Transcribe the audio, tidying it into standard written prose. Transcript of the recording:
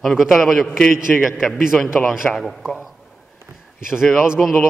Amikor tele vagyok kétségekkel, bizonytalanságokkal. És azért azt gondolom,